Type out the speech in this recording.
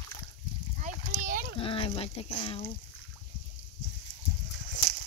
ហើយភ្លៀង ហើយបាច់តែកៅ។